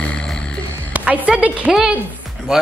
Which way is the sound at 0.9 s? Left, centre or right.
Centre.